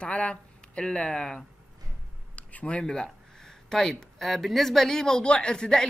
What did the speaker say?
على مش مهم بقى. طيب، بالنسبة لموضوع ارتداء.